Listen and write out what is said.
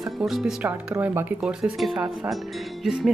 Course भी start करवाएं बाकी कोर्सेज़ के साथ साथ, जिसमें।